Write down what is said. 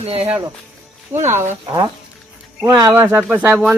ને હેલો, કોણ આવે? હા, કોણ આવે સરપંચ સાહેબ?